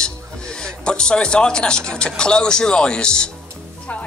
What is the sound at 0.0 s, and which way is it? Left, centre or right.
Speech, centre.